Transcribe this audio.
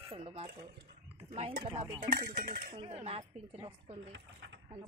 మాకు మా ఇంట్లో మా బిడ్డకు పింఛను ఇస్తుంది, నాకు పింఛను వస్తుంది.